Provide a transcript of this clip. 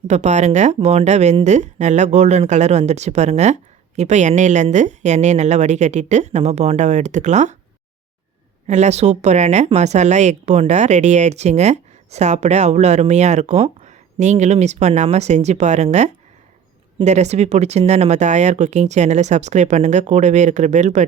இப்போ பாருங்கள், போண்டா வெந்து நல்லா கோல்டன் கலர் வந்துடுச்சு பாருங்கள். இப்போ எண்ணெயிலேருந்து எண்ணெயை நல்லா வடிகட்டிட்டு நம்ம போண்டாவை எடுத்துக்கலாம். நல்லா சூப்பரான மசாலா எக் போண்டா ரெடி ஆயிடுச்சுங்க. சாப்பிட அவ்வளோ அருமையாக இருக்கும். நீங்களும் மிஸ் பண்ணாமல் செஞ்சு பாருங்கள். இந்த ரெசிபி பிடிச்சிருந்தா நம்ம தாயார் குக்கிங் சேனலை சப்ஸ்கிரைப் பண்ணுங்கள். கூடவே இருக்கிற பெல்